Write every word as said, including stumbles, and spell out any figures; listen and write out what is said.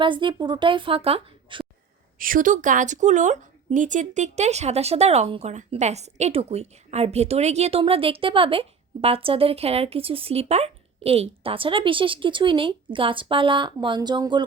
পাশ দিয়ে পুরোটাই ফাঁকা, শুধু গাছগুলোর নিচের দিকটায় সাদা সাদা রং করা, ব্যাস এটুকুই। আর ভেতরে গিয়ে তোমরা দেখতে পাবে বাচ্চাদের খেলার কিছু স্লিপার, এই তাছাড়া বিশেষ কিছুই নেই। গাছপালা, বন জঙ্গল।